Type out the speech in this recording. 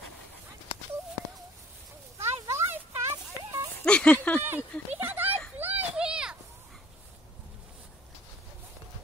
Bye bye, Patrick. Because I fly here.